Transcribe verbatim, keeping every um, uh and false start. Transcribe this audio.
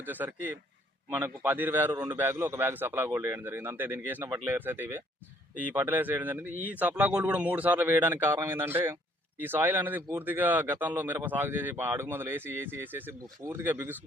వచ్చేసరికి మనకు పది ఇరవై ఆరు రెండు బ్యాగులు, ఒక బ్యాగ్ సఫలా గోల్డ్ వేయడం జరిగింది. అంతే. దీనికి వేసిన ఫర్టిలైజర్స్ అయితే ఇవే. ఈ ఫర్టిలైజర్స్ వేయడం జరిగింది. ఈ సఫలా గోల్డ్ కూడా మూడు సార్లు వేయడానికి కారణం ఏంటంటే ఈ సాయిల్ అనేది పూర్తిగా గతంలో మిరప సాగు చేసి అడుగు మందులు వేసి వేసి వేసి వేసి పూర్తిగా బిగుసు.